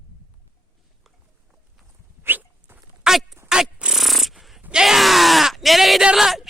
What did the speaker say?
Ay ay. Ya! Nereye gider lan?